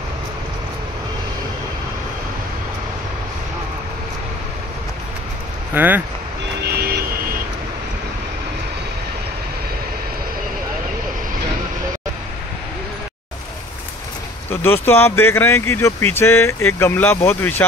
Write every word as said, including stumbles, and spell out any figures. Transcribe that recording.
हैं। तो दोस्तों आप देख रहे हैं कि जो पीछे एक गमला बहुत विशाल।